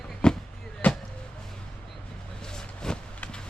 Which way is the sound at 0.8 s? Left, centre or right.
Left.